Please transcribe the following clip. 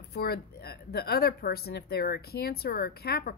For the other person, if they were a Cancer or a Capricorn,